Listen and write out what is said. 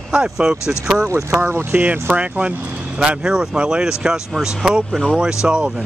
Hi folks, it's Kurt with Carnival Kia in Franklin, and I'm here with my latest customers, Hope and Roy Sullivan.